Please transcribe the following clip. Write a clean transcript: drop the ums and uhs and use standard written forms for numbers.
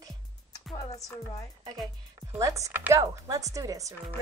Well, that's alright. Okay, let's go. Let's do this.